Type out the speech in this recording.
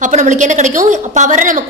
அப்போ நம்மளுக்கு என்ன கிடைக்கும்? பவரை நம்ம